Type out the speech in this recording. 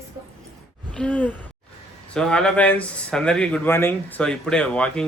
So hello friends, అందరికీ good morning. So ఇప్పుడే walking.